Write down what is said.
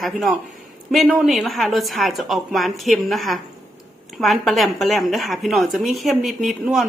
ค่ะพี่น้อง เมนูนี้นะคะ รสชาติจะออกหวานเค็มนะคะ หวานปลาแหลมปลาแหลมนะคะพี่น้องจะมีเค็มนิดๆนัว